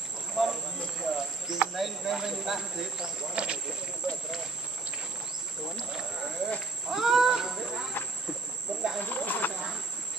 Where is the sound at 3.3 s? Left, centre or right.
Right.